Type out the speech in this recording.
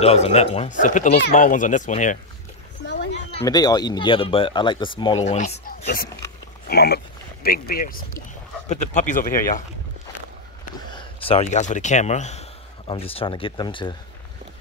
Dogs on that one. So put the little small ones on this one here. Small ones? I mean, they all eating together, but I like the smaller ones. This mama, big bears. Put the puppies over here, y'all. Sorry, you guys, for the camera. I'm just trying to get them to.